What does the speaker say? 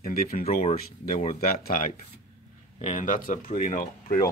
in different drawers. They were that type. And that's a pretty